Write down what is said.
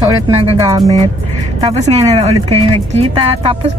Ulit nagagamit. Tapos ngayon na lang ulit kayo nagkita. Tapos